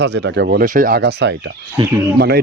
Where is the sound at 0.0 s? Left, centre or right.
Right.